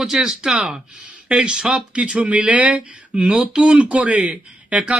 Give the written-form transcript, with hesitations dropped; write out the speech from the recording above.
প্রচেষ্টা, এই সব কিছু মিলে নতুন করে।